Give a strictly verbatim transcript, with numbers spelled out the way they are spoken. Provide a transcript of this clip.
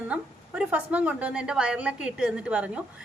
നിന്നും ഒരു ഭസ്മം കൊണ്ടുവന്ന് എൻ്റെ വയറിലൊക്കെ ഇട്ട് തന്നിട്ട് പറഞ്ഞു.